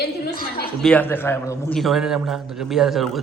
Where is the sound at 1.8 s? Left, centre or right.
Centre.